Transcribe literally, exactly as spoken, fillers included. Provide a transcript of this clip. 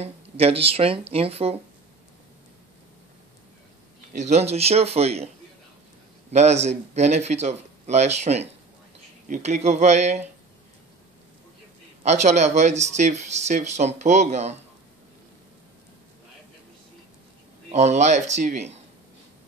Get the stream info. It's going to show for you. That's the benefit of live stream. You click over here. Actually, I've already saved, saved some program on live T V.